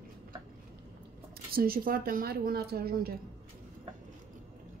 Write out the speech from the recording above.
Sunt și foarte mari, una ți ajunge.